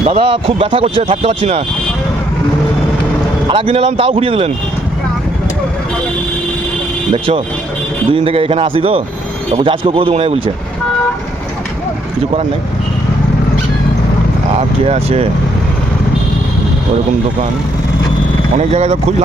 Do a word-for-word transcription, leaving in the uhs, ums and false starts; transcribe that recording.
দাদা খুব ব্যথা করছে, থাকতে পারছি না। আর একদিন এলাম, তাও ঘুরিয়ে দিলেন। দেখছো, দুদিন থেকে এখানে আসি তো, তা বলছে আজকেও করে দেবো মনে হয় বলছে। কিছু করার নেই। আর কে আছে ওরকম দোকান? অনেক জায়গায় তো খুঁজলাম।